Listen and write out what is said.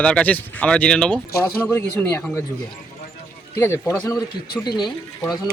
দাদার কাছে আমরা জেনে নেবো। পড়াশোনা করে কিছু নেই এখনকার যুগে, ঠিক আছে? পড়াশোনা করে কিচ্ছুটি নেই, পড়াশোনা।